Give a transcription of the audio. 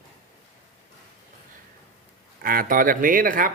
ต่อจากนี้นะครับ